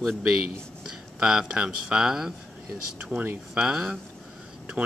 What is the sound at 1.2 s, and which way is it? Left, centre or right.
Speech, centre.